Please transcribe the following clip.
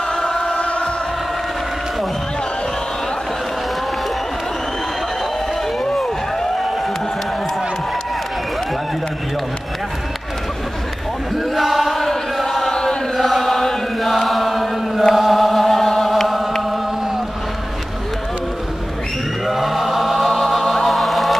So viel Zeit muss sein. Bleib wieder ein Bier. Ja. La, la, la, la, la.